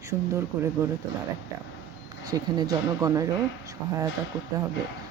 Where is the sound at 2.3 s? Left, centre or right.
Centre.